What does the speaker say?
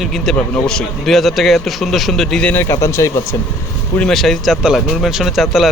কিনতে পারবেন অবশ্যই। 2000 টাকায় এত সুন্দর সুন্দর ডিজাইনের কাতান শাড়ি পাচ্ছেন। পূর্ণিমা শাড়ি চারতলা, নূর ম্যানশনের চারতলা।